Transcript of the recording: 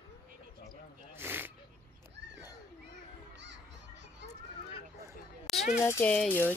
Xin là cái.